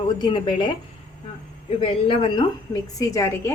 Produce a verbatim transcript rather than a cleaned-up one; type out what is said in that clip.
ಉದ್ದಿನಬೇಳೆ ಇವೆಲ್ಲವನ್ನು ಮಿಕ್ಸಿ ಜಾರಿಗೆ.